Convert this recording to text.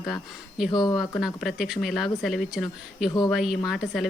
యెహోవాకు నాకు ప్రత్యక్షమై ఇలాగు సెలవిచ్చెను. యెహోవా ఈ మాట.